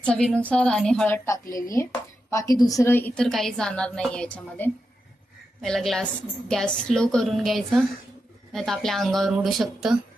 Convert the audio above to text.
चवीनुसार आणि हळद टाकलेली आहे. बाकी दुसरं इतर काही जाणार नाही याच्यामध्ये. पहिला गॅस स्लो करून घ्यायचा, नाही तर आपल्या अंगावर उडू शकतं.